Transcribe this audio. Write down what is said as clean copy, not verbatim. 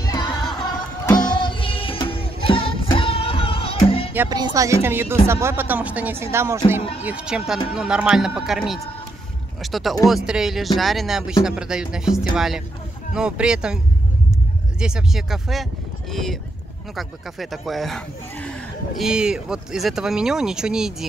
Я принесла детям еду с собой, потому что не всегда можно им их чем-то, ну, нормально покормить. Что-то острое или жареное обычно продают на фестивале. Но при этом здесь вообще кафе и, ну, как бы кафе такое. И вот из этого меню ничего не едим.